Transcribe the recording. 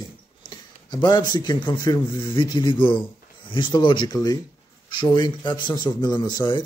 A biopsy can confirm vitiligo histologically, showing absence of melanocytes.